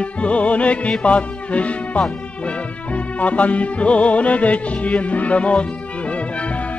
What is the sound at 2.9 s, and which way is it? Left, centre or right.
Music, left.